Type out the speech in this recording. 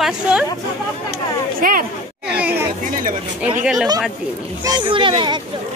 500। এদিকে লোহার জিনিস। ঘুরে বেড়াচ্ছে।